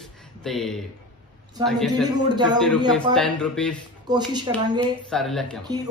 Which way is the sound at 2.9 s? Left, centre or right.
Centre.